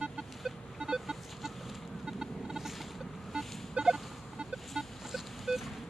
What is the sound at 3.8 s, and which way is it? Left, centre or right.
Vehicle, right.